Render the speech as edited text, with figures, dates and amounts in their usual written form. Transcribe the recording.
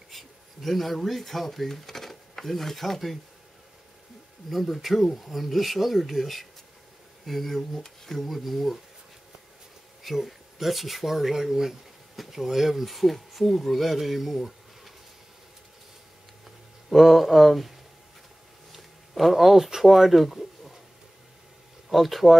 Then I recopied, then I copied number 2 on this other disc, and it wouldn't work. So that's as far as I went. So I haven't fooled with that anymore. Well, I'll try